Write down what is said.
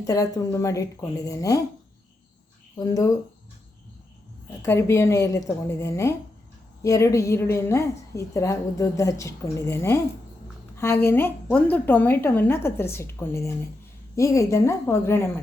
ಈ ಥರ ತುಂಡು ಮಾಡಿ ಇಟ್ಕೊಂಡಿದ್ದೇನೆ. ಒಂದು ಕರಿಬೇವಿನ ಎಲೆ ತೊಗೊಂಡಿದ್ದೇನೆ. 2 ಈರುಳ್ಳಿಯನ್ನು ಈ ಥರ ಉದ್ದುದ್ದ ಹಚ್ಚಿಟ್ಕೊಂಡಿದ್ದೇನೆ. ಹಾಗೆಯೇ ಒಂದು ಟೊಮೆಟೊವನ್ನು ಕತ್ತರಿಸಿಟ್ಕೊಂಡಿದ್ದೇನೆ. ಈಗ ಇದನ್ನು ಒಗ್ಗರಣೆ ಮಾಡಿ.